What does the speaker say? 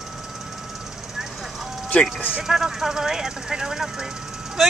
Jesus. Your total's 12.08 at the second window, please.